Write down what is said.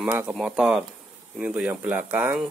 Ke motor. Ini untuk yang belakang.